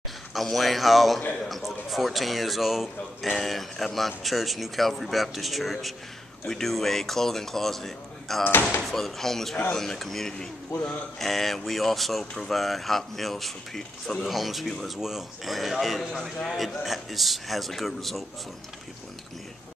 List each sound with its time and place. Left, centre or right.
0.3 s speech: centre